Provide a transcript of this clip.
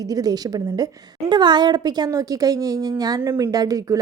രീതിയിൽ ദേഷ്യപ്പെടുന്നുണ്ട്. എന്റെ വായടപ്പിക്കാൻ നോക്കി കഴിഞ്ഞ് കഴിഞ്ഞാൽ ഞാനൊന്നും മിണ്ടാണ്ടിരിക്കൂല.